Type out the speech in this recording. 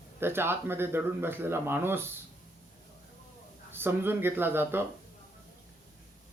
त्याच्या आतमध्ये दडून बसलेला माणूस समजून घेतला जातो.